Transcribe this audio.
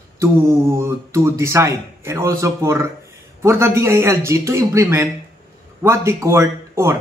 to decide and also for the DILG to implement what the court or